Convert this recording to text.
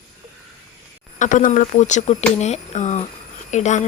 അപ്പോൾ നമ്മൾ പൂച്ചക്കുട്ടീനെ ഇടാൻ.